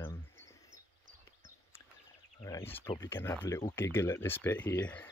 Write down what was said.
He's probably going to have a little giggle at this bit here.